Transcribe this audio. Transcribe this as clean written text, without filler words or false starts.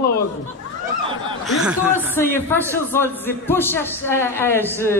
Logo. Eu estou assim, eu fecho os olhos e puxo as